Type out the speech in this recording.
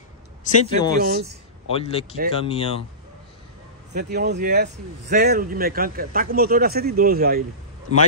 111. 111. Olha que caminhão. 111S, zero de mecânica. Tá com o motor da 112 já ele. Mas